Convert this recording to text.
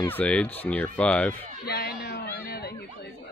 Age in year 5. Yeah, I know that he plays.